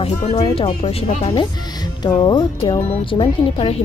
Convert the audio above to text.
আহিব নোৱাৰে তেওঁ অপাৰেশ্যনৰ কাৰণে। তো তেওঁ মোক যিমানখিনি পাৰে।